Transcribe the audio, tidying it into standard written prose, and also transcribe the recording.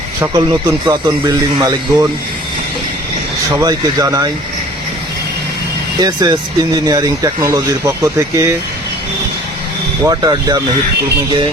সকল নতুন পুরাতন বিল্ডিং মালিকগণ সবাইকে জানাই এসএস ইঞ্জিনিয়ারিং টেকনোলজির পক্ষ থেকে water dam hit প্রুফিংয়ে।